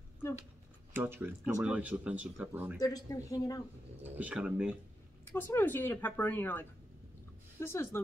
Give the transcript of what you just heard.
No. That's good. Nobody likes offensive pepperoni. They're just gonna be hanging out. Just kind of meh. Well, sometimes you eat a pepperoni and you're like, this is the